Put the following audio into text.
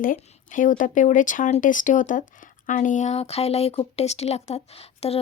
हे उत्तप्पे एवढे छान टेस्टी होतात आणि खायलाही खूप टेस्टी लागतात. तर.